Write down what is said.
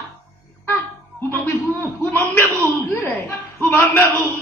Ah. Mamma mia! Che è? Mamma mia!